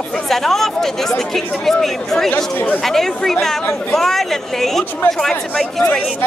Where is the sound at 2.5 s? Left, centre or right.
Left.